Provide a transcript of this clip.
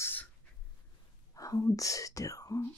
Hold still.